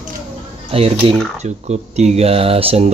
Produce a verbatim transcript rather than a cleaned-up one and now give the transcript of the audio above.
Air dingin cukup tiga sendok.